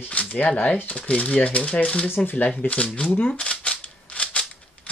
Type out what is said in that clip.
Sehr leicht. Okay, hier hängt er jetzt ein bisschen, vielleicht ein bisschen luben.